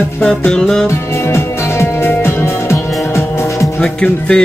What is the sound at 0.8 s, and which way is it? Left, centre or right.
Music, left.